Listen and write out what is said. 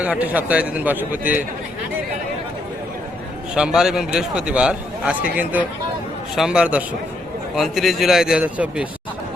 হাটটি সপ্তাহে দুদিন বসে, প্রতি সোমবার এবং বৃহস্পতিবার। আজকে কিন্তু সোমবার দর্শক, 29 জুলাই 2024।